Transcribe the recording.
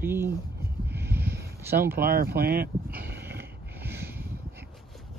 Sunflower plant.